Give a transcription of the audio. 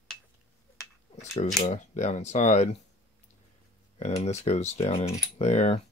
This goes down inside, and then this goes down in there.